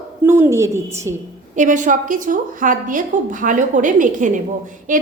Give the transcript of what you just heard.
নুন দিয়ে দিচ্ছি। এবার সব কিছু হাত দিয়ে খুব ভালো করে মেখে নেব।